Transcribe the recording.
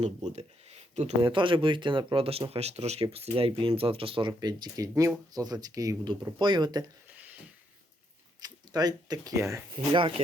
Буде. Тут вони теж будуть йти на продаж, ну хай ще трошки посидять, бо їм завтра 45 тільки днів, завтра тільки їх буду пропоювати. Та й таке. Гіляки.